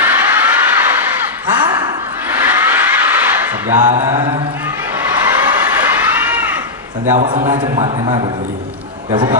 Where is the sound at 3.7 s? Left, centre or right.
Centre.